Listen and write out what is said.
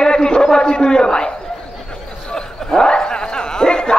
ती झोपाची दुय्यम आहे. हा? हे.